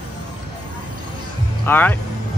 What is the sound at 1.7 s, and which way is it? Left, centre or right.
Speech, centre.